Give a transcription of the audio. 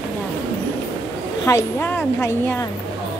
Ayan. Hayan, hayan.